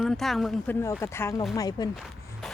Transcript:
นำทางเบิ่งเพิ่นเอากระถางดอกไม้เพิ่น